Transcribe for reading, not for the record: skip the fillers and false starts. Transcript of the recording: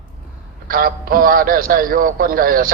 ครับ เพราะว่าได้ใช้อยู่ คนก็